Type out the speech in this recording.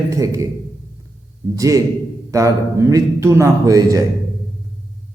থেকে যে তার মৃত্যু না হয়ে যায়।